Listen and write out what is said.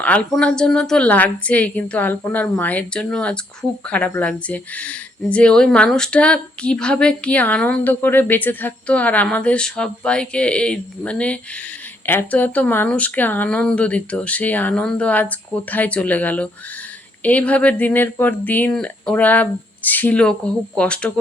আলপনার জন্য তো লাগছেই, কিন্তু আলপনার মায়ের জন্য আজ খুব খারাপ লাগছে যে ওই মানুষটা কিভাবে কি আনন্দ করে বেঁচে থাকতো আর আমাদের সবাইকে এই মানে এত এত মানুষকে আনন্দ দিত, সেই আনন্দ আজ কোথায় চলে গেল। এইভাবে দিনের পর দিন ওরা ছিল, খুব কষ্ট।